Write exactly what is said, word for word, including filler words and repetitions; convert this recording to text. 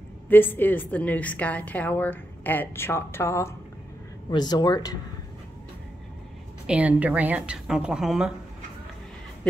This is the new Sky Tower at Choctaw Resort in Durant, Oklahoma.